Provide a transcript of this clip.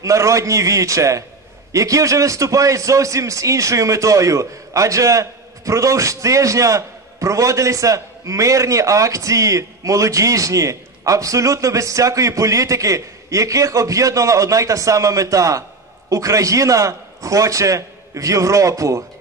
Народні віче, які вже виступають зовсім з іншою метою, адже впродовж тижня проводилися мирні акції молодіжні, абсолютно без всякої політики, яких об'єднала одна й та сама мета – Україна хоче в Європу.